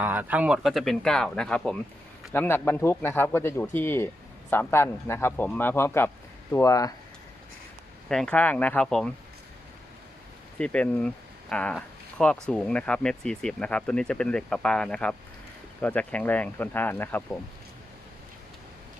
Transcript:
ทั้งหมดก็จะเป็น 9 นะครับผมน้ำหนักบรรทุกนะครับก็จะอยู่ที่ 3 ตันนะครับผมมาพร้อมกับตัว แทงข้างนะครับผม ที่เป็น คอกสูงนะครับเมตร40นะครับ ตัวนี้จะเป็นเหล็กประปานะครับ ก็จะแข็งแรงทนทานนะครับผม